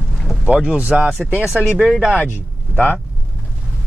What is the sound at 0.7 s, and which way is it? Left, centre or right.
Speech, right.